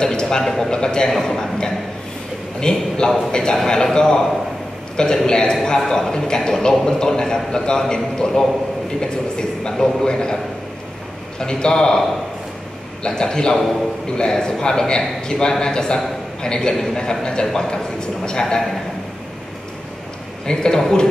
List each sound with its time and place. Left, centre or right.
0.0 s a man's voice: centre
13.0 s a man's voice: centre
20.4 s a man's voice: centre